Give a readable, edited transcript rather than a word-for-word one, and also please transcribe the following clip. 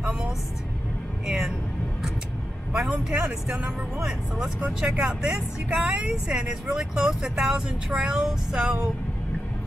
Almost. And my hometown is still number one. So let's go check out this, you guys. And it's really close to 1,000 Trails. So